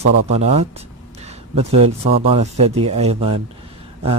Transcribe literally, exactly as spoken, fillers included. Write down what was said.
السرطانات مثل سرطان الثدي أيضا.